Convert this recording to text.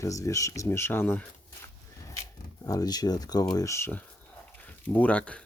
Zmieszane, ale dzisiaj dodatkowo jeszcze burak.